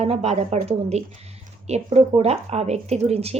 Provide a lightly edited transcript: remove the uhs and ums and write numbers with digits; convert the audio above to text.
బాధపడుతూ ఉంది. ఎప్పుడు కూడా ఆ వ్యక్తి గురించి.